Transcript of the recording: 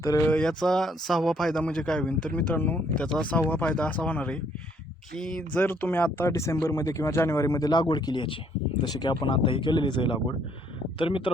तर याचा सहावा फायदा म्हणजे काय होईल? तर मित्रांनो, त्याचा सहावा फायदा असा होणार आहे की जर तुम्ही आता डिसेंबरमध्ये किंवा जानेवारीमध्ये लागवड केली याची, जसे की आपण आता ही केलेलीच आहे लागवड, तर मित्रांनो.